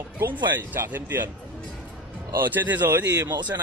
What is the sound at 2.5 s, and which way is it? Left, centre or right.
Speech, right.